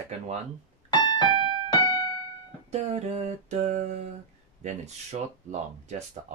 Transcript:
Second one. Da, da, da. Then it's short, long, just the